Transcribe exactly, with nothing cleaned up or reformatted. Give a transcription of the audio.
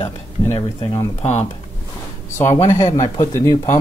Up and everything on the pump. So I went ahead and I put the new pump.